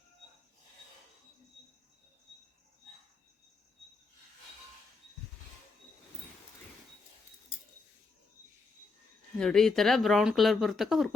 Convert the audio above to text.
ನೋಡಿರಿ, ಈ ಥರ ಬ್ರೌನ್ ಕಲರ್ ಬರ್ತಕ್ಕ.